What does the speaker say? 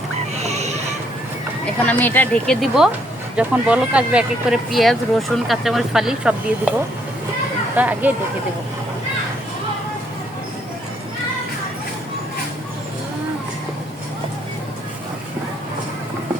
এখন আমি এটা ঢেকে দিব। যখন বলক আসবে এক এক করে পেঁয়াজ, রসুন, কাঁচামরিচ ফালি সব দিয়ে দিব। আগে ঢেকে দেব।